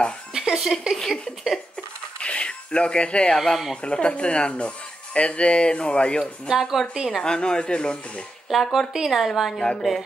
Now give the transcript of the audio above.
Lo que sea, vamos, que lo está estrenando. Es de Nueva York, ¿no? La cortina. Ah, no, es de Londres. La cortina del baño, hombre.